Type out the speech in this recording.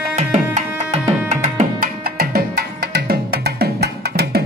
(no speech)